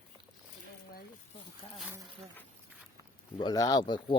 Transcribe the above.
บ่แล้ว เอาไปคั่ว